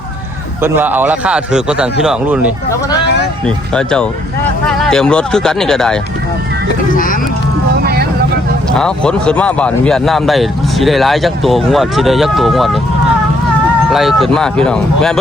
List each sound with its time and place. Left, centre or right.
0.6 s speech: centre
6.9 s vehicle: left
8.8 s speech: centre
13.9 s speech: centre